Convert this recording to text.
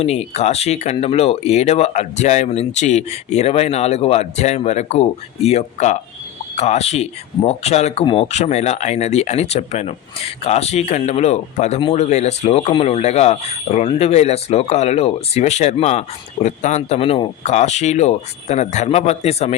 కాశీఖండంలో 7వ అధ్యాయం నుంచి 24వ అధ్యాయం వరకు ఈ యొక్క కాశీ మోక్షాలకు మోక్షం ఎలా అయినది అని చెప్పాను. కాశీఖండంలో 13,000 శ్లోకములు ఉండగా 2,000 శ్లోకాలలో శివశర్మ వృత్తాంతమును కాశీలో తన ధర్మపత్ని.